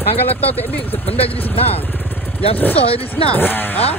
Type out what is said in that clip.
Hang kalau tahu teknik, benda jadi senang. Yang susah jadi senang. Ha?